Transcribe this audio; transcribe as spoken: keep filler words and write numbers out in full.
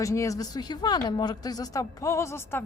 Nie jest wysłuchiwany, może ktoś został pozostawiony.